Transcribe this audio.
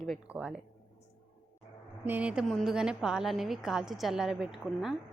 పెట్టుకోవాలి. నేనైతే ముందుగానే పాలు అనేవి కాల్చి చల్లారబెట్టుకున్నా.